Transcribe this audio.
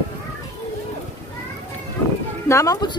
Naman po.